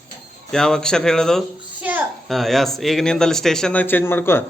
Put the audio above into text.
ಯಾವ ಅಕ್ಷರ ಹೇಳೋದು? ಶ. ಹಾಂ, ಎಸ್. ಈಗ ನಿಂದಲ್ಲಿ ಸ್ಟೇಷನ್ನಾಗ ಚೇಂಜ್ ಮಾಡ್ಕೋ.